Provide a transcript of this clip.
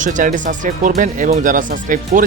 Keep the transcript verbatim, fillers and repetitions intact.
চ্যানেলটি সাবস্ক্রাইব করবেন এবং যারা সাবস্ক্রাইব করে।